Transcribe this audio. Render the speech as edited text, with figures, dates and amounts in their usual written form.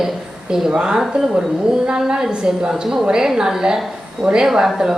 நீங்கள் வாரத்தில் ஒரு 3-4 நாள் இது சேர்த்து வாங்க. சும்மா ஒரே நாளில் ஒரே வாரத்தில்.